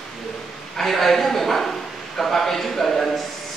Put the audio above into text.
Gitu. Akhir-akhirnya memang kepake juga dan.